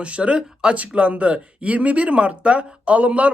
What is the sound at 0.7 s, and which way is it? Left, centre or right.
Speech, right.